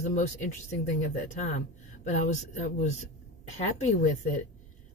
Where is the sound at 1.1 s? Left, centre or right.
Left.